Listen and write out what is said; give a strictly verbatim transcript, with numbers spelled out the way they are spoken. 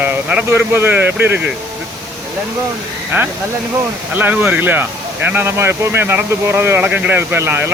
நடந்து வரும்போது எப்படி இருக்கு? நல்ல அனுபவம். ஆ? நல்ல அனுபவம். நல்ல அனுபவம் இருக்கு இல்லையா? ஏன்னா நம்ம எப்பவுமே நடந்து போகிறது வழக்கம் கிடையாது. இப்போ எல்லாம்.